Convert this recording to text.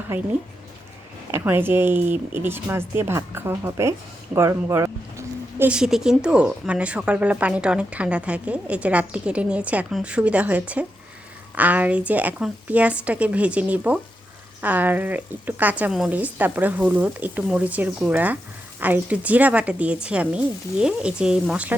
হয়নি। এখন এই যে এই ইলিশ মাছ দিয়ে ভাত খাওয়া হবে গরম গরম। এই শীতে কিন্তু মানে সকালবেলা পানিটা অনেক ঠান্ডা থাকে। এই যে রাত্রি কেটে নিয়েছে, এখন সুবিধা হয়েছে। আর এই যে এখন পেঁয়াজটাকে ভেজে নিব, আর একটু কাঁচা মরিচ, তারপরে হলুদ, একটু মরিচের গুঁড়া আর একটু জিরা বাটা দিয়েছি আমি। দিয়ে এই যে এই মশলা।